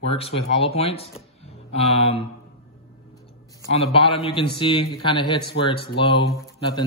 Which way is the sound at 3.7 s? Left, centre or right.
Centre.